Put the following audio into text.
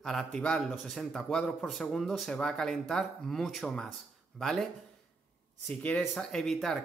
Al activar los 60 cuadros por segundo se va a calentar mucho más, ¿vale? Si quieres evitar